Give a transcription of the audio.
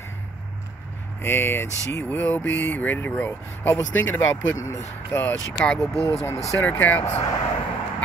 And she will be ready to roll. I was thinking about putting the Chicago Bulls on the center caps.